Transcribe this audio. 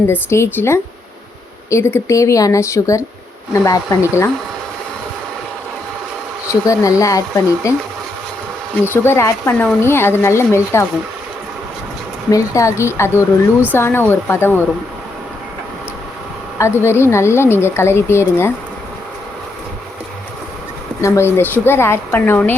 இந்த ஸ்டேஜில் இதுக்கு தேவையான சுகர் நம்ம ஆட் பண்ணிக்கலாம். சுகர் நல்லா ஆட் பண்ணிவிட்டு, நீங்கள் சுகர் ஆட் பண்ண உடனே அது நல்லா மெல்ட் ஆகும். மெல்ட் ஆகி அது ஒரு லூஸான ஒரு பதம் வரும். அது வரையும் நல்லா நீங்கள் கலரிட்டே இருங்க. நம்ம இந்த சுகர் ஆட் பண்ண உடனே.